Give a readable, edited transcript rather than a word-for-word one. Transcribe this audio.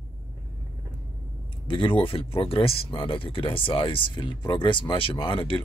بيقول هو في ال progress، معناته كده هسه عايز في ال progress ماشي معانا. دي.